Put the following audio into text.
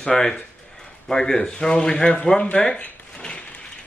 Side like this. So we have one bag.